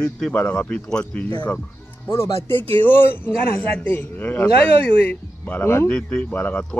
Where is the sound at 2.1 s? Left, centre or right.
Left.